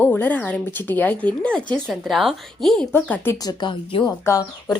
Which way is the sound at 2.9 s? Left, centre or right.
Left.